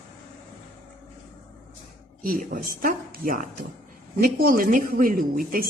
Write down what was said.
І ось так п'яту. Ніколи не хвилюйтесь.